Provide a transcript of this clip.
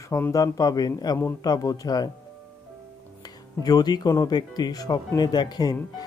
সন্ধান পাবেন এমনটা বোঝায়। যদি কোনো ব্যক্তি স্বপ্নে দেখেন